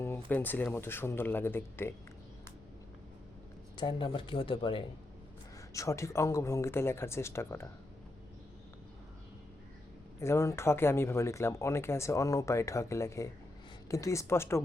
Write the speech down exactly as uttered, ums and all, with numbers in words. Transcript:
পেন্সিলের মতো সুন্দর লাগে দেখতে। চার নাম্বার কী হতে পারে? সঠিক অঙ্গভঙ্গিতে লেখার চেষ্টা করা। যেমন ঠকে আমি এভাবে লিখলাম, অনেকে আছে অন্য উপায়ে ঠকে লেখে, কিন্তু স্পষ্ট।